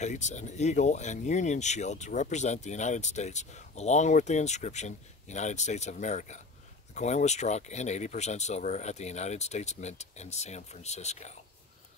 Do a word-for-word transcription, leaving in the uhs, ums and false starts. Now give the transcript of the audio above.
An eagle and Union shield to represent the United States, along with the inscription, United States of America. The coin was struck in eighty percent silver at the United States Mint in San Francisco.